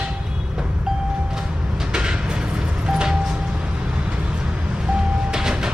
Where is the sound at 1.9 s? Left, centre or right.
Right.